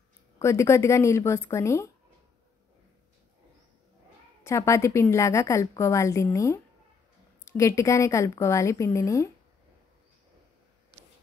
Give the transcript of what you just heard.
కొద్ది కొద్దిగా నీళ్ళు పోసుకొని చపాతీ పిండిలాగా కలుపుకోవాలి. దీన్ని గట్టిగానే కలుపుకోవాలి పిండిని.